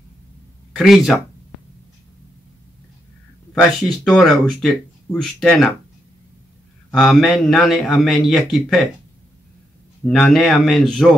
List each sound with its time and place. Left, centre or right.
0.7 s a man's voice: centre
4.0 s a man's voice: centre
6.9 s a man's voice: centre
10.0 s a man's voice: centre